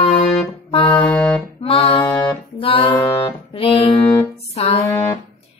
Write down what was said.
পা মা গা রে সা।